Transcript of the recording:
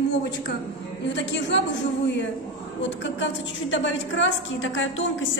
Дюймовочка. У него такие жабы живые. Вот как кажется, чуть-чуть добавить краски, и такая тонкость.